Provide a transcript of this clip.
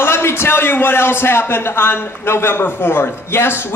Let me tell you what else happened on November 4th. Yes,